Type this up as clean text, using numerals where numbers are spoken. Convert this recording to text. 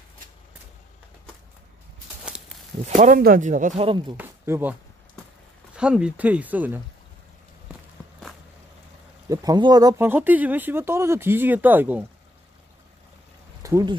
사람도 안 지나가, 사람도. 이거 봐. 산 밑에 있어, 그냥. 야, 방송하다 발 헛디지면 씨발 떨어져 뒤지겠다, 이거. 돌도.